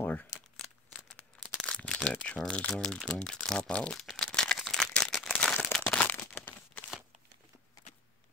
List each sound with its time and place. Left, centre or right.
0.0 s crumpling: left
1.6 s crumpling: centre
2.7 s speech: centre
4.2 s crumpling: centre